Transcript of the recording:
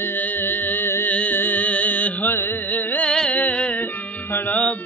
खड़ा।